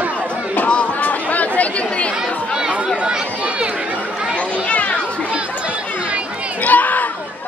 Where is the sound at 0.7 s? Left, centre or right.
Left.